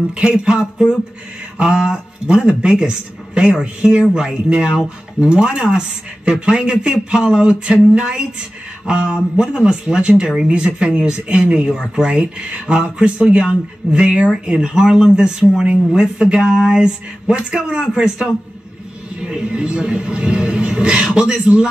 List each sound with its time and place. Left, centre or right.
0.1 s speech: centre